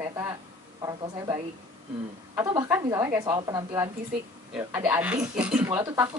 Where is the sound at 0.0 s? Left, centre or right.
Centre.